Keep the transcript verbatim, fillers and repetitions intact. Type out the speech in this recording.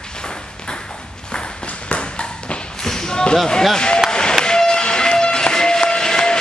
Ya, ya.